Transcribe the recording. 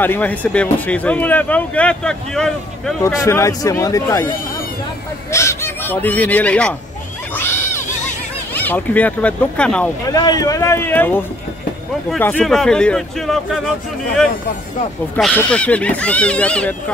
Carinho vai receber vocês aí. Vamos levar o gato aqui, olha. Todos os finais de semana ele tá aí. Pode vir nele aí, ó. Fala que vem através do canal. Olha aí, hein? Eu vou ficar super feliz. Vamos curtir lá o canal do Juninho, hein? Vou ficar super feliz se vocês vierem através do canal.